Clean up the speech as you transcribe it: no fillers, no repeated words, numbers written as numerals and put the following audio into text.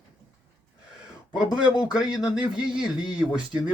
Проблема України не в її лівості, не